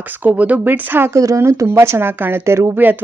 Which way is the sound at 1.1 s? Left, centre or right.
Right.